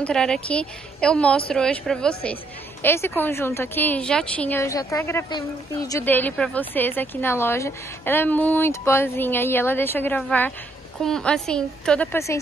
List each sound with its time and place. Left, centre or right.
0.0 s a woman's voice: centre